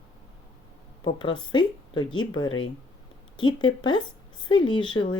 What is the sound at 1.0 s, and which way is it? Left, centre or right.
Speech, centre.